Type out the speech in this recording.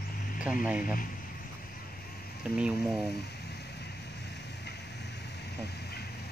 ข้างในครับ จะมีอุโมงค์ ครับ